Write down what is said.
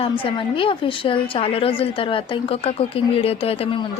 Samanvi official. చాలా రోజుల తర్వాత ఇంకొక కుకింగ్ వీడియోతో అయితే మీ ముందు.